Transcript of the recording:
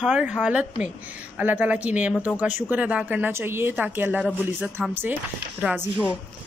हर हालत में अल्लाह ताला की नेमतों का शुक्र अदा करना चाहिए ताकि अल्लाह रब्बुल इज़्ज़त हमसे राज़ी हो।